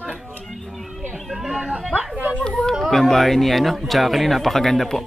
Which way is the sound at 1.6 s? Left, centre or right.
Right.